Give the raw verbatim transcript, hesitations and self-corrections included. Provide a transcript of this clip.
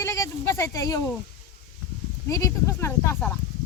लगेच बसायचं हे होऊन. मी बी इथंच बसणार आहे तासाला.